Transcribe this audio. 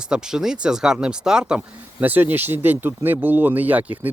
Пшениця з гарним стартом. На сьогоднішній день тут не було ніяких ні.